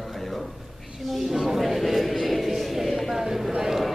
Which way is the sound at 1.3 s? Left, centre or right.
Centre.